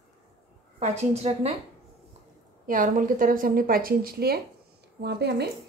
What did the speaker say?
5 inch रखना है। या आर्महोल की तरफ से हमने 5 इंच लिया है, वहाँ पे हमें।